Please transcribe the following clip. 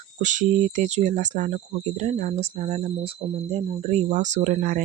ಖುಷಿ, ತೇಜು ಎಲ್ಲ ಸ್ನಾನಕ್ಕೆ ಹೋಗಿದ್ರೆ, ನಾನು ಸ್ನಾನ ಎಲ್ಲ ಮುಗಿಸ್ಕೊಂಬಂದೆ ನೋಡ್ರಿ. ಇವಾಗ ಸೂರ್ಯನಾರಾಯಣ.